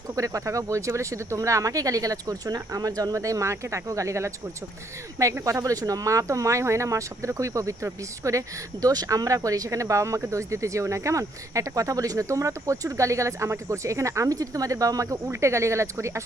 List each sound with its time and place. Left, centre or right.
0.2 s speech: right